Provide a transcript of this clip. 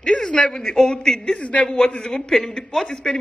This is not even the whole thing. This is not even what is even paining me. What is paining